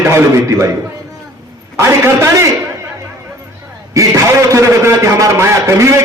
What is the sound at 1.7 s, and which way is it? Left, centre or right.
Speech, right.